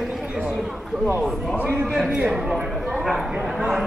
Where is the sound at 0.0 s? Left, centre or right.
Centre.